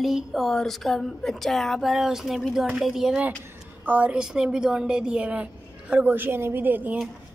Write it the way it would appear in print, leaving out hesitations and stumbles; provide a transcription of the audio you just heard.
और उसका बच्चा यहाँ पर है, उसने भी 2 अंडे दिए हुए हैं और इसने भी 2 अंडे दिए हुए हैं और गोशिया ने भी दे दिए हैं।